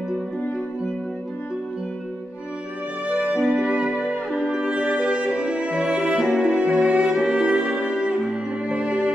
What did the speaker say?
(no speech)